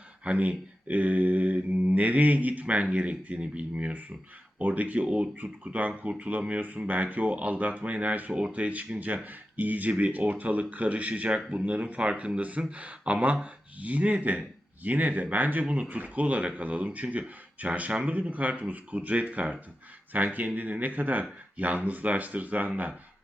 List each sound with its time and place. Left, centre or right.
0.3 s speech: right